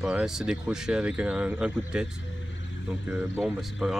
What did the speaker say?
Ouais, c'est décroché avec un coup de tête. Donc bon, bah, c'est pas grave.